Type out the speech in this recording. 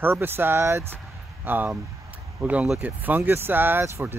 Herbicides. We're going to look at fungicides for